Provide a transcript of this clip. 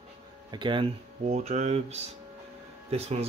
Again, wardrobes. This one's